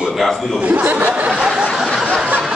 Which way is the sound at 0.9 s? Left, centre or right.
Right.